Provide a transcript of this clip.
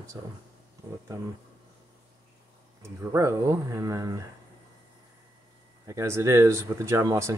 So I'll let them grow, and then, like as it is with the JobMoss in